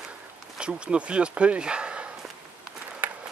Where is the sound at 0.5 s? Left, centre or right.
Centre.